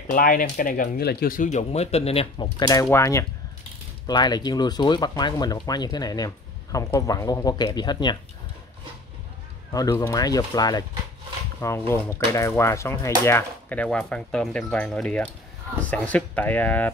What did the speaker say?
Fly anh em, cái này gần như là chưa sử dụng, mới tinh anh em, một cây Daiwa nha. Fly là chuyên lưu suối, bắt máy của mình là bắt máy như thế này anh em, không có vặn cũng không có kẹp gì hết nha. Nó đưa con máy vô fly là ngon luôn. Một cây Daiwa xoắn hai da, cây Daiwa Phantom tem vàng nội địa, sản xuất tại.